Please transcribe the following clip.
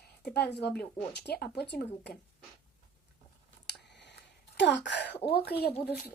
Тепер зроблю очки, а потім руки. Так, оки я буду.